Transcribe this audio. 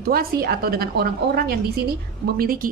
Situasi atau dengan orang-orang yang di sini memiliki.